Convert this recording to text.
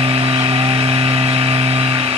(no speech)